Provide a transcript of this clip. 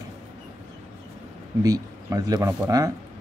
B multiply பண்ண போகிறேன்.